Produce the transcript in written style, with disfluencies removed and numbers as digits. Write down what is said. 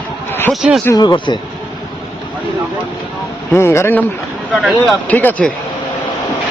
ফষ্টি নষ্টি শুরু করছে। গাড়ির নাম ঠিক আছে।